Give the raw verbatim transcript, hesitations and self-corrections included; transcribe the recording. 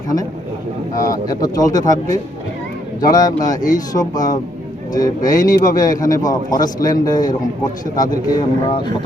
এখানে আহ, এটা চলতে থাকবে। যারা আহ, এইসব আহ, যে বেআইনিভাবে এখানে ফরেস্ট ল্যান্ডে এরকম করছে, তাদেরকে আমরা।